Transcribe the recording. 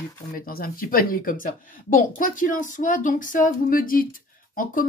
Pour mettre dans un petit panier comme ça. Bon, quoi qu'il en soit, donc ça, vous me dites en commentaire.